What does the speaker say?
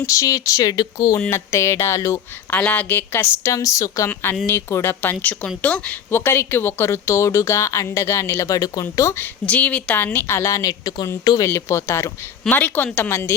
మంచి చెడుకు ఉన్న తేడాలు, అలాగే కష్టం సుఖం అన్నీ కూడా పంచుకుంటూ ఒకరికి ఒకరు తోడుగా అండగా నిలబడుకుంటూ జీవితాన్ని అలా నెట్టుకుంటూ వెళ్ళిపోతారు. మరికొంతమంది.